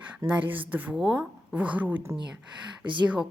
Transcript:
На Різдво в грудні з його.